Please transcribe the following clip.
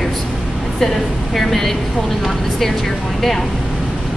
Instead of paramedic holding onto the stair chair going down.